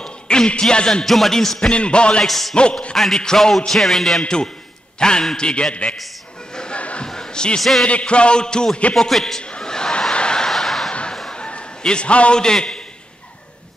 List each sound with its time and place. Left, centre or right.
0.0 s a man's voice: centre
1.0 s speech: centre
1.7 s music: left
2.2 s speech: centre
2.5 s music: centre
3.3 s speech: centre
4.2 s a man's voice: centre
6.5 s a sound: centre
7.8 s music: left
8.9 s a man's voice: centre
9.4 s chuckle: centre
10.9 s slam: left
11.3 s a sound: left
11.8 s music: centre